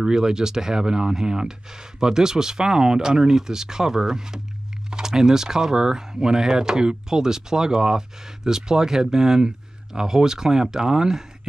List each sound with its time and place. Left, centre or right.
0.0 s speech: centre